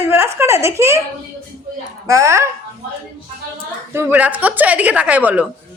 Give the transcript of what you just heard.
Brush করে দেখি বাবা, তুমি ব্রাশ করছো? এদিকে তাকাই বলো।